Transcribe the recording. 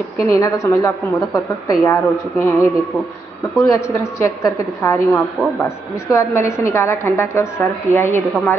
चिपके नहीं ना तो समझ लो आपको मोदक परफेक्ट तैयार हो चुके हैं। ये देखो मैं पूरी अच्छी तरह से चेक करके दिखा रही हूँ आपको। बस इसके बाद मैंने इसे निकाला, ठंडा किया और सर्व किया। ये देखो हमारे।